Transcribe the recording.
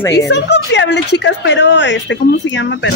Y son confiables, chicas, pero ¿cómo se llama? Pero